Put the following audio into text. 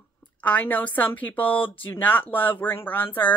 I know some people do not love wearing bronzer.